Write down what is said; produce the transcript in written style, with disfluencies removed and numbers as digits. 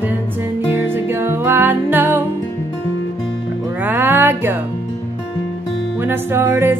Been 10 years ago, I know right where I go. When I started